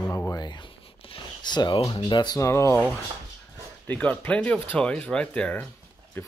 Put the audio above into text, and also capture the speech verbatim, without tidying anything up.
Away. So, and that's not all. They got plenty of toys right there.